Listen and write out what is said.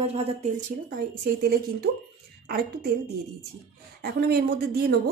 মাছ ভাজার তেল ছিল, তাই সেই তেলে কিন্তু আরেকটু তেল দিয়ে দিয়েছি। এখন আমি এর মধ্যে দিয়ে নেবো।